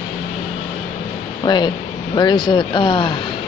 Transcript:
Wait, where is it? Ah.